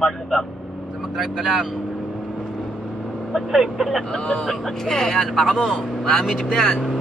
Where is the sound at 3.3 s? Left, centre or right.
Centre.